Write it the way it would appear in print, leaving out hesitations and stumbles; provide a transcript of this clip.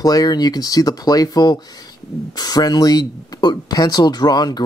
Player, and you can see the playful, friendly, pencil-drawn